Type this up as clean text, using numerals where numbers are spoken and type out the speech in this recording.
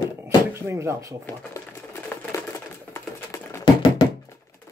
Six names out so far.